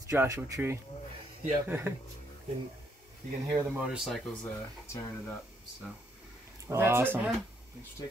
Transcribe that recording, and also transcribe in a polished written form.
Joshua Tree. Yep. And you can hear the motorcycles tearing it up. So, but that's Awesome. It, man. Thanks for taking.